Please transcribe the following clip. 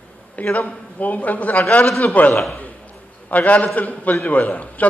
ഇടം പോകുമ്പോൾ അകാലത്തിൽ പോയതാണ്, അകാലത്തിൽ പൊലിഞ്ഞു പോയതാണ്. പക്ഷെ.